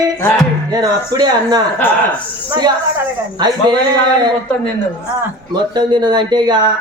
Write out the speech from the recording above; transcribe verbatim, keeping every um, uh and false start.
నేను అప్పుడే అన్నా. ఇక అయితే మొత్తం తిన్నది. మొత్తం తిన్నదంటే ఇక.